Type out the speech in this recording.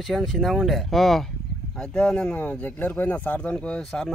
చేను చిన్నగా ఉండే. అయితే నేను జక్లేరుకు పోయినా సార్తో, సార్.